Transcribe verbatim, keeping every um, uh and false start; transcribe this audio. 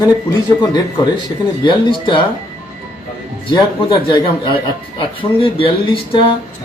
এখানে পুলিশ যখন রেড করে, সেখানে বিয়াল্লিশটা জিয়াদ মজার জায়গা, একসঙ্গে বিয়াল্লিশটা।